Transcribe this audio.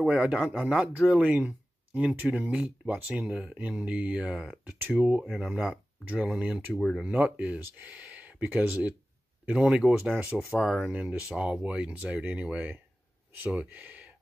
Way I'm not drilling into the meat, what's in the tool, and I'm not drilling into where the nut is, because it only goes down so far, and then this all widens out anyway. So.